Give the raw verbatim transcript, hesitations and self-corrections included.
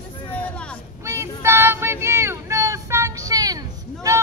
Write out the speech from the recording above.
We stand with you. No sanctions. No.